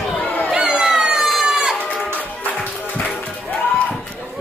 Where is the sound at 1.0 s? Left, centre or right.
Right.